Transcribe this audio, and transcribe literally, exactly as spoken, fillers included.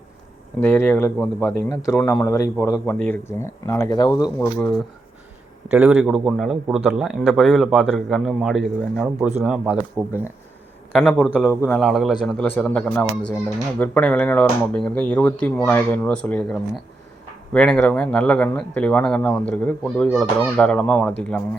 இந்த ஏரியாக்களுக்கு வந்து பார்த்திங்கன்னா திருவண்ணாமலை வரைக்கும் போகிறதுக்கு வண்டி இருக்குதுங்க. நாளைக்கு ஏதாவது உங்களுக்கு டெலிவரி கொடுக்கணுன்னாலும் கொடுத்துடலாம். இந்த பதிவில் பார்த்துருக்க கன்று மாடு எது வேணாலும் பிடிச்சிருந்தா பார்த்துட்டு கூப்பிடுங்க. கண்ணை பொறுத்தளவுக்கு நல்லா அழகு லட்சணத்தில் சிறந்த கண்ணாக வந்து சேர்ந்துருங்க. விற்பனை விலை நிலவரம் அப்படிங்கிறது இருபத்தி மூணாயிரத்தி ஐநூறுரூவா சொல்லியிருக்கிறோங்க. வேணுங்கிறவங்க நல்ல கன்று தெளிவான கண்ணாக வந்திருக்குது, கொண்டு போய் வளர்த்துறவங்க தாராளமாக வளர்த்திக்கலாமுங்க.